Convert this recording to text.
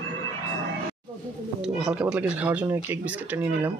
তো হালকা পাতলা কিছু খাওয়ার জন্য কেক বিস্কিটটা নিয়ে নিলাম।